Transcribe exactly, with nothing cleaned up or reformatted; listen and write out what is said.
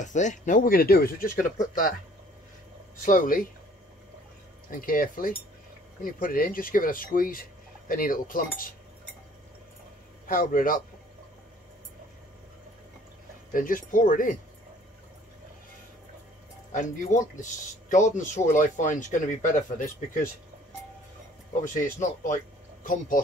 There. Now what we're going to do is we're just going to put that slowly and carefully. When you put it in, just give it a squeeze, any little clumps, powder it up, then just pour it in. And you want this garden soil, I find, is going to be better for this, because obviously it's not like compost.